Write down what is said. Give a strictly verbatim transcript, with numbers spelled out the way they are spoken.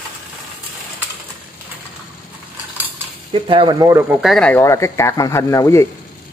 Tiếp theo mình mua được một cái cái này gọi là cái cạc màn hình nè quý vị.